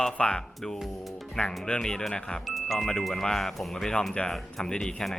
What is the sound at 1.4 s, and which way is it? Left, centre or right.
Speech, centre.